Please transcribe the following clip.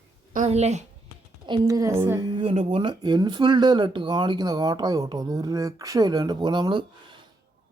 ആണല്ലേ, എന്ത് രസം. അയ്യോ എന്റെ പൊന്നെ, എൻഫീൽഡിലിട്ട് കാണിക്കുന്ന കാട്ടായോ കേട്ടോ, അതൊരു രക്ഷയില്ല എന്റെ പൊന്നെ. നമ്മൾ.